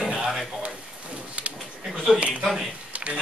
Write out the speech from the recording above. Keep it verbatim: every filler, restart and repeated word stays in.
Poi. E questo rientra nei, negli